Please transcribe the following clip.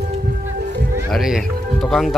Ari, tukang.